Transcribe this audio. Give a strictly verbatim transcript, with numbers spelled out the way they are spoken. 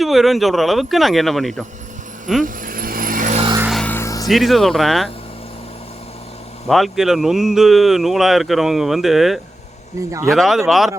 போயிடுவேன்னு சொல்கிற அளவுக்கு நாங்கள் என்ன பண்ணிட்டோம்? ம், சீரியஸாக சொல்கிறேன், வாழ்க்கையில் நொந்து நூலாக இருக்கிறவங்க வந்து நீங்க ஏதாவது வார்த்தை.